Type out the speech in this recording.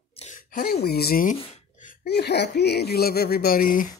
Hi, Weezie. Are you happy and you love everybody?